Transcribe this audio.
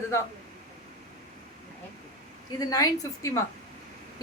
இதுதான். இது 950மா.